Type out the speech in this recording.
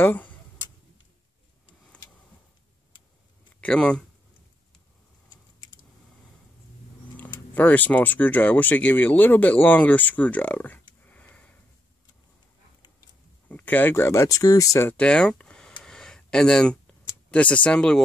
Come on. Very small screwdriver. I wish they gave you a little bit longer screwdriver. Okay, grab that screw, set it down. And then this assembly will